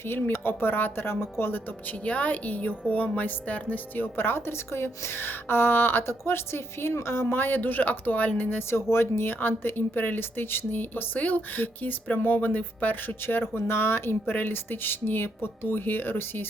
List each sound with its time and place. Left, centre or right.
0.0 s a woman's voice: left
2.0 s a woman's voice: left